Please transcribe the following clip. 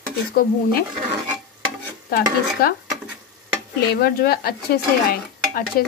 इसको भूनें ताकि इसका फ्लेवर जो है अच्छे से आए, अच्छे।